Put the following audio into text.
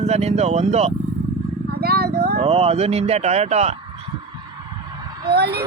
ನಿಂದು ಒಂದು. ಅದ್ಯಾವುದು? ಓ, ಅದು ನಿಂದೆ ಟೊಯೋಟಾ. ಪೊಲೀಸ್.